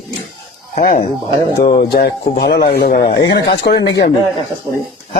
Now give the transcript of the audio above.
হ্যাঁ, তো যাক, খুব ভালো লাগলো কাকা। এখানে কাজ করেন নাকি আপনি? হ্যাঁ।